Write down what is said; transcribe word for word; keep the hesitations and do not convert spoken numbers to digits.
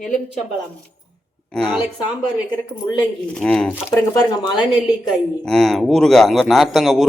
எலுமிச்சம்பழம், நாளைக்கு சாம்பார் வைக்கிறதுக்கு முள்ளங்கி. ம். அப்புறம் இங்க பாருங்க மலை நெல்லிக்காய். ஆ, ஊறுகாய். அங்கே ஒரு நார்த்தங்காய். ஊறுகாய்.